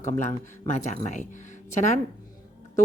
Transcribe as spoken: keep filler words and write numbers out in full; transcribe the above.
กำลังมาจากไหน ฉะนั้น